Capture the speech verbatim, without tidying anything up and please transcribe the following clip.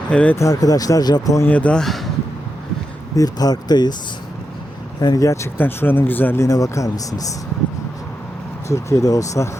Evet arkadaşlar, Japonya'da bir parktayız. Yani gerçekten şuranın güzelliğine bakar mısınız? Türkiye'de olsa.